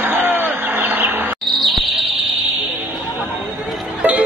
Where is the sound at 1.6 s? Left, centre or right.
Centre.